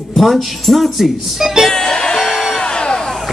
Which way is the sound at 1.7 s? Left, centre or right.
Centre.